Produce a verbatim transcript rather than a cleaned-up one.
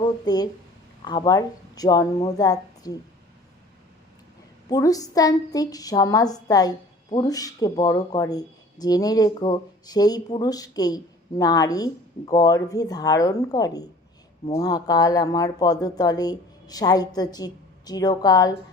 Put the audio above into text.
জগতের আবার জন্মদাত্রী। পুরুষতান্ত্রিক সমাজ তাই পুরুষকে বড় করে, জেনে রেখো সেই পুরুষকেই নারী গর্ভে ধারণ করে। মহাকাল আমার পদতলে শায়িত চিরকাল।